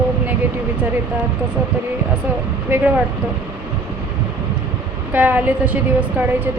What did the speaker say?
खूप निगेटिव्ह विचार येतात, कसं तरी असं वेगळं वाटतं. काय आले तसे दिवस काढायचे.